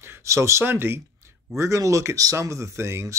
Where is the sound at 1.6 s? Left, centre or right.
Right.